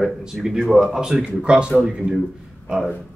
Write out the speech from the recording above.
Right? And so you can do a upsell, you can do cross-sell, you can do